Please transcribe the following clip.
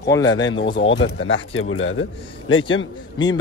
Qo'llarda endi o'zi odatda naqdga bo'ladi. Lekin 1000.